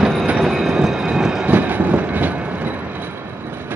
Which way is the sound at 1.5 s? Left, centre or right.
Right.